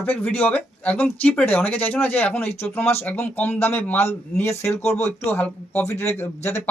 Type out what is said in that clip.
Perfect video হবে, একদম chip রেটে। অনেকে চাইছো না যে এখন এই চৈত্র মাস একদম কম দামে মাল নিয়ে সেল করবো, একটু হালকা প্রফিট যাতে।